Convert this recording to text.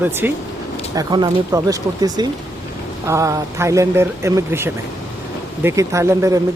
করেছি। এখন আমি প্রবেশ করতেছি থাইল্যান্ডের ইমিগ্রেশনে। দেখি থাইল্যান্ডের।